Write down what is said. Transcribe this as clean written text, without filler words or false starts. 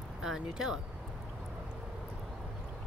Nutella.